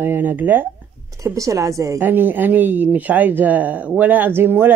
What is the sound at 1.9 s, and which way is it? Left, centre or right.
Speech, right.